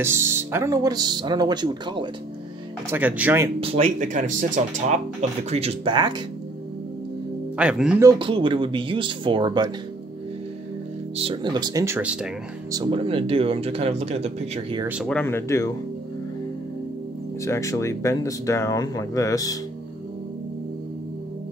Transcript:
I don't know what you would call it. It's like a giant plate that kind of sits on top of the creature's back. I have no clue what it would be used for, but certainly looks interesting. So what I'm going to do, I'm just kind of looking at the picture here. So what I'm going to do is actually bend this down like this.